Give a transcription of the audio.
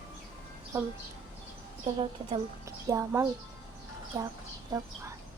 เราจะทำยาวมั่ง ยาวยาวกว่า